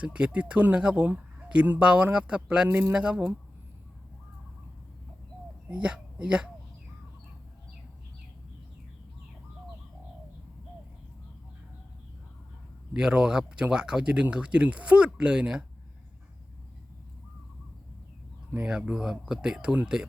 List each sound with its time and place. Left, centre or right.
0.0 s speech: centre
2.6 s speech: right
2.9 s speech: centre
5.7 s speech: centre
12.9 s speech: centre
18.6 s speech: centre